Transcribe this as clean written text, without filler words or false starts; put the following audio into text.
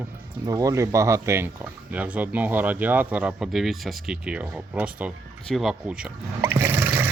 Доволі багатенько. Як з одного радіатора, подивіться, скільки його. Просто ціла куча.